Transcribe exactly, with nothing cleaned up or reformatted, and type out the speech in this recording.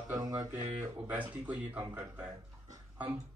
करूँगा कि ओबेसिटी को ये कम करता है। हम।